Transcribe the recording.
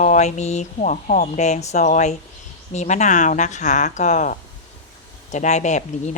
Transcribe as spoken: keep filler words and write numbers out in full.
อย มีหัวหอมแดงซอย มีมะนาวนะคะ ก็ จะได้แบบนี้